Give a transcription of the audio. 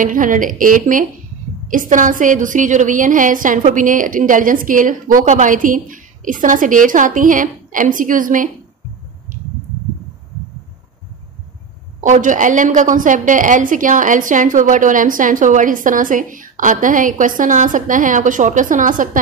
1908 में। इस तरह से दूसरी जो रिवीजन है स्टैनफोर्ड बीने इंटेलिजेंस स्केल, वो कब आई थी। इस तरह से डेट्स आती हैं MCQs में। और जो LM का कॉन्सेप्ट है, L से क्या, L stand for what और M stand for what, इस तरह से आता है। क्वेश्चन आ सकता है आपको, शॉर्ट क्वेश्चन आ सकता है।